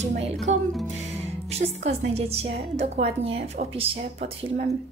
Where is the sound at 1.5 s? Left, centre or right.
Right.